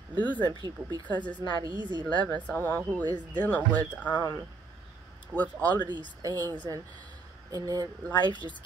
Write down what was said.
losing people, because it's not easy loving someone who is dealing with all of these things, and then life just